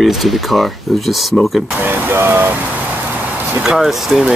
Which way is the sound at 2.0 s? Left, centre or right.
Right.